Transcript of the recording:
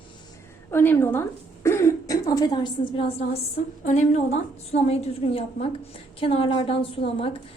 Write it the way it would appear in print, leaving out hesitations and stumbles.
Önemli olan, affedersiniz biraz rahatsızım. Önemli olan sulamayı düzgün yapmak, kenarlardan sulamak.